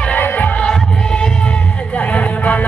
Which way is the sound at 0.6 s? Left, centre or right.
Left.